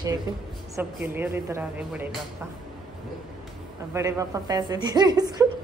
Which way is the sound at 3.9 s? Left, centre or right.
Centre.